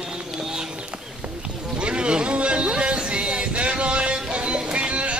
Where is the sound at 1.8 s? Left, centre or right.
Right.